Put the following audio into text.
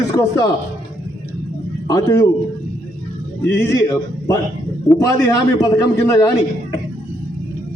తీసుకొస్తా. అటు ఈజీ ఉపాధి హామీ పథకం కింద కానీ.